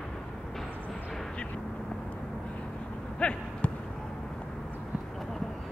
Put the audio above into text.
Hey.